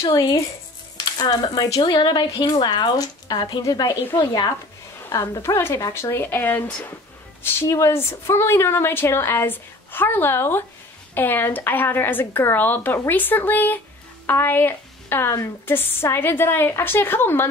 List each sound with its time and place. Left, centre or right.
0.1 s speech: left
1.8 s speech: left
5.4 s a woman's voice: left